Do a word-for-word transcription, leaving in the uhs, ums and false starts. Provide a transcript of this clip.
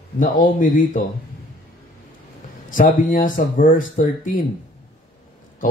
Naomi rito. Sabi niya sa verse thirteen,